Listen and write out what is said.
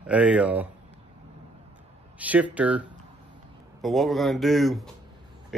A shifter. But what we're going to do